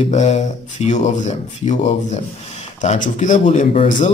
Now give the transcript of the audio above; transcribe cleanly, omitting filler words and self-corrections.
يبقى few of them، few of them. تعال نشوف كده، بقول in Brazil.